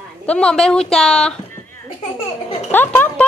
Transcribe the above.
Tub Muas npe hu cas?